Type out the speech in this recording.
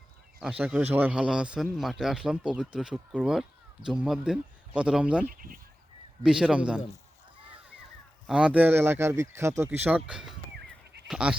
আশা করি সবাই ভালো আছেন। মাঠে আসলাম পবিত্র শুক্রবার জুম্মার দিন। কত রমজান? 20শে রমজান। আমাদের এলাকার বিখ্যাত কৃষক।